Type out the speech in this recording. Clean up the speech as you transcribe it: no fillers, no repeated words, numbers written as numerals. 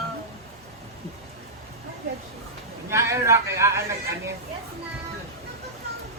Nga era kay aan nag-anis. Yes na.